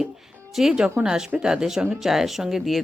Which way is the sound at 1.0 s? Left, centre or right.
Centre.